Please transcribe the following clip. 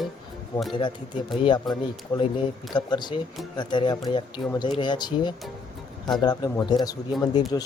મોઢેરાથી તે ભાઈ આપણને ઇકો લઈને પિકઅપ કરશે. અત્યારે આપણે એક્ટિવામાં જઈ રહ્યા છીએ. આગળ આપણે મોઢેરા સૂર્ય મંદિર જોશું.